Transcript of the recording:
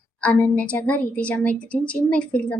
अनन्याच्या घरी तिच्या मैत्रिणींची मैफिल.